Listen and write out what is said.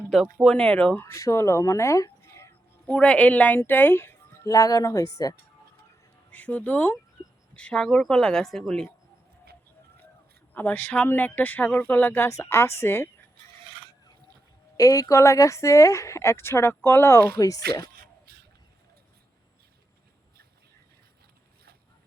15, 16, মানে পুরো এই লাইনটাই লাগানো হয়েছে শুধু সাগর কলা গাছ এগুলি। আবার সামনে একটা সাগর কলা গাছ আছে, এই কলা গাছে এক ছড়া কলাও হয়েছে।